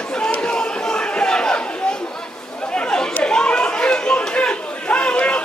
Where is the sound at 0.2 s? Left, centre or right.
Centre.